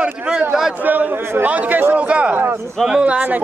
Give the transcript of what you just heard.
De verdade, cê é louco. Onde que é esse lugar? Vamos lá, né?